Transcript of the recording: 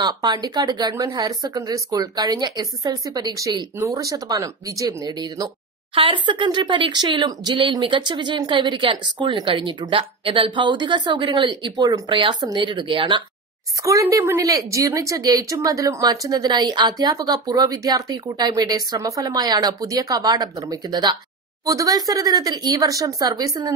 Pandikkad government higher secondary school കഴിഞ്ഞ SSLC പരീക്ഷയിൽ 100% വിജയം നേടിയിരുന്നു. ഹയർ സെക്കൻഡറി പരീക്ഷയിലും ജില്ലയിൽ മികച്ച വിജയം കൈവരിക്കാൻ സ്കൂളിന് കഴിഞ്ഞിട്ടുണ്ട്. എന്നാൽ ഭൌതിക സൌകര്യങ്ങളിൽ ഇപ്പോഴും പ്രയാസം നേരിടുകയാണ്. സ്കൂളിന്റെ മുന്നിലെ ജീർണിച്ച ഗേറ്റും മതിലും മാറ്റുന്നതിനായി അധ്യാപക പൂർവ്വ വിദ്യാർത്ഥി കൂട്ടായ്മയുടെ ശ്രമഫലമായാണ് പുതിയ കവാടം നിർമ്മിക്കുന്നത്. പുതുവത്സര ദിനത്തിൽ ഈ വർഷം സർവീസിൽ നിന്ന്